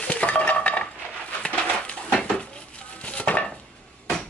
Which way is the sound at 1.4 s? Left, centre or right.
Left.